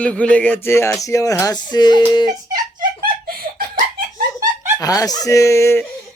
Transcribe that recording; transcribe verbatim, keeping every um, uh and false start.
খুলে গেছে, হাসি আবার হাসছে হাসছে।